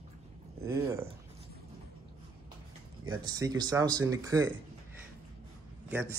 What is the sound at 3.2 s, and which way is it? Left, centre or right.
Speech, centre.